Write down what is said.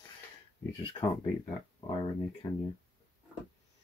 You just can't beat that irony, can you?